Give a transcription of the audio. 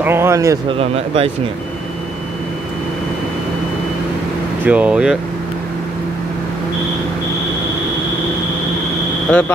东汉列车长的110年9月28。